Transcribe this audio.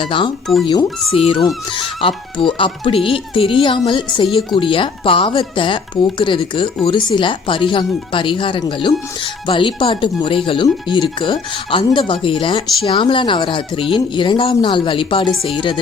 தான் போயும் சேரும். அப்படி தெரியாமல் செய்யக்கூடிய பாவத்தை போக்குறதுக்கு ஒரு சில பரிகாரங்களும் வழிபாட்டு முறைகளும் இருக்கு. அந்த வகையில் ஷியாமலா நவராத்திரியின் இரண்டாம் நாள் வழிபாடு செய்யறது.